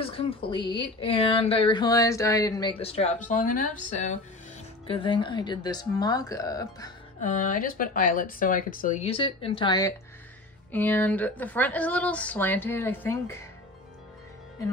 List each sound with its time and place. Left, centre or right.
0.0 s a woman's voice: centre
7.2 s speech: centre